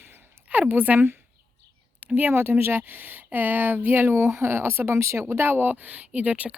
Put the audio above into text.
Arbuzem. Wiem o tym, że wielu osobom się udało i doczekało.